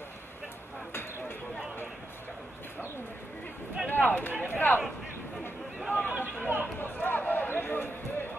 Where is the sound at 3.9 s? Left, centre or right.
Left.